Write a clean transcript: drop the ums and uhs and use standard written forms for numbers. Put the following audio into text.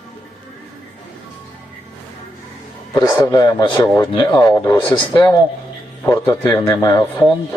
Представляємо сьогодні аудіосистему, портативний мегафон.